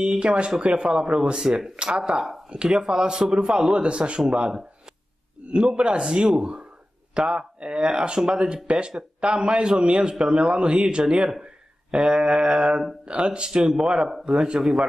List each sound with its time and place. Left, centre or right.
0.0 s a man's voice: right
5.5 s a man's voice: right